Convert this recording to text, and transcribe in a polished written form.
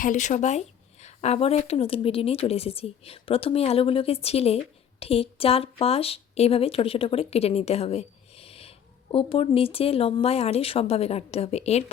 Hello সবাই, আবারও একটা নতুন ভিডিও নিয়ে চলে এসেছি। প্রথমে আলুগুলোকে ছিলে ঠিক চারপাশ এইভাবে ছোটো ছোটো করে কেটে নিতে হবে। উপর নিচে লম্বায় আড়ে সবভাবে কাটতে হবে।